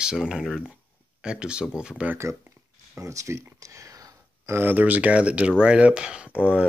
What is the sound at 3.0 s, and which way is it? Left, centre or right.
Speech, right.